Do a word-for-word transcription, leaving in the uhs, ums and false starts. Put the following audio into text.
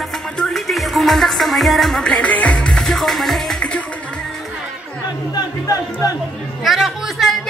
Fu ma door yi te yëguma ndax sama yaram a blende, joxoo ma lekk, joxoo ma naan. Coro xuusal.